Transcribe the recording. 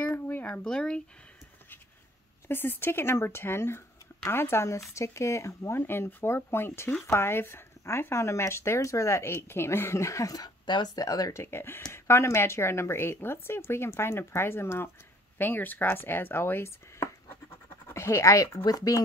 Here we are blurry. This is ticket number 10. Odds on this ticket, 1 in 4.25. I found a match. There's where that 8 came in. That was the other ticket. Found a match here on number 8. Let's see if we can find a prize amount. Fingers crossed, as always. Hey, with being